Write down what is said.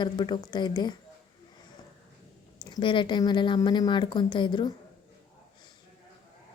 ಕರೆದ್ಬಿಟ್ಟು ಹೋಗ್ತಾಯಿದ್ದೆ. ಬೇರೆ ಟೈಮಲ್ಲೆಲ್ಲ ಅಮ್ಮನೇ ಮಾಡ್ಕೊತಾಯಿದ್ರು.